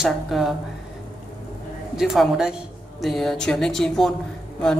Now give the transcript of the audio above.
Sạc dự phòng ở đây để chuyển lên 9V và.